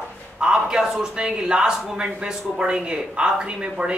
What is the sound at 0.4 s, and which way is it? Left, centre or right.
A man's voice, centre.